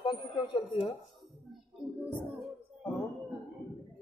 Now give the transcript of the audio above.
पंखी क्यों चलती है? क्योंकि उसमें। हेलो।